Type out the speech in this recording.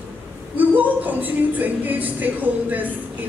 We will continue to engage stakeholders in